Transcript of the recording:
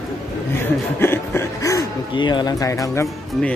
เมื่อกี้กำลังถ่ายทำครับนี่